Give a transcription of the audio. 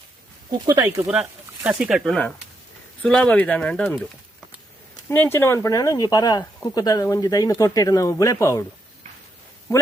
ಕುಕ್ಕು ತೈಕ್ ಪೂರ ಕಸಿ ಕಟ್ಟುನ ಸುಲಭ ವಿಧಾನ ಅಂಡ ಒಂದು. ನೆಂಚಿನ ಮನ್ಪುಣ ಒಂಜಿ ಪರ ಕುಕ್ಕುದ ಒಂಜಿ ದೈನ ತೊಟ್ಟೆಟ್ ನಾವು ಬುಳೆಪಾವಡು.